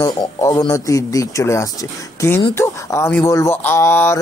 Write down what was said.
অবনতির দিক চলে আসছে। কিন্তু আমি বলবো আর।